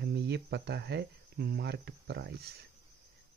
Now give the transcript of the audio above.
हमें ये पता है मार्केट प्राइस।